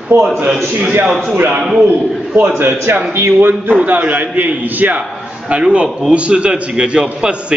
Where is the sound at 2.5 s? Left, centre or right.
Right.